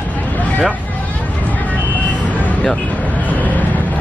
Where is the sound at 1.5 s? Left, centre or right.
Left.